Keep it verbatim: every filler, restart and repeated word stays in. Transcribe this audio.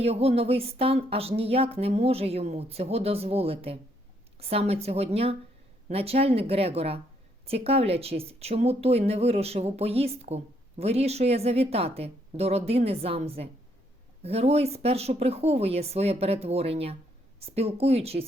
Його новий стан аж ніяк не може йому цього дозволити. Саме цього дня начальник Грегора, цікавлячись, чому той не вирушив у поїздку, вирішує завітати до родини Замзи. Герой спершу приховує своє перетворення, спілкуючись.